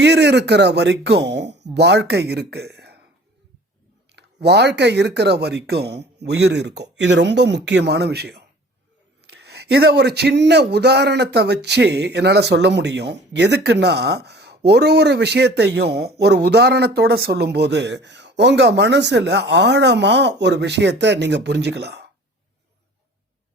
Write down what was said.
உயிர் இருக்கிற வரைக்கும் வாழ்க்கை இருக்கு, வாழ்க்கை இருக்கிற வரைக்கும் உயிர் இருக்கும். இது ரொம்ப முக்கியமான விஷயம். இதை ஒரு சின்ன உதாரணத்தை வச்சு என்னால் சொல்ல முடியும். எதுக்குன்னா, ஒரு ஒரு விஷயத்தையும் ஒரு உதாரணத்தோட சொல்லும்போது உங்க மனசுல ஆழமா ஒரு விஷயத்தை நீங்க புரிஞ்சுக்கலாம்.